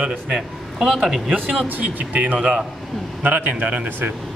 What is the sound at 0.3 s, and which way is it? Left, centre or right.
A man's voice, centre.